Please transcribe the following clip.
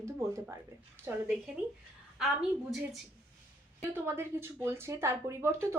কিন্তু বলতে পারবে। চলো দেখে নিই। আমি বুঝেছি। কেউ তোমাদের কিছু বলছে, তার পরিবর্তে।